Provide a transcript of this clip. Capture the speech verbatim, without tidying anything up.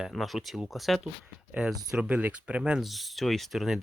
Нашу цілу касету. Е, Зробили експеримент з цієї сторони.